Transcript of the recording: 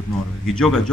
Chi gioca, gioca.